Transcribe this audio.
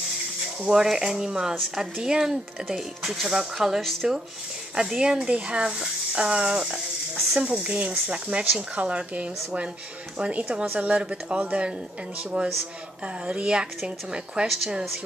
Water animals. At the end, they teach about colors too. At the end, they have simple games like matching color games. When Ethan was a little bit older and he was reacting to my questions, he